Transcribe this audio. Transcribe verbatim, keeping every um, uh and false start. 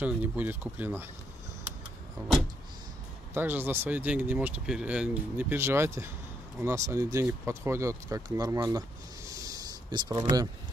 Не будет куплена. Вот. Также за свои деньги не можете не переживайте. У нас они деньги подходят как нормально, без проблем.